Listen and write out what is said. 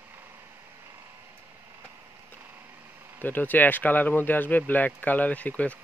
তো এটা হচ্ছে অ্যাশ কালারের মধ্যে আসবে, ব্ল্যাক কালারের সিকোয়েন্স।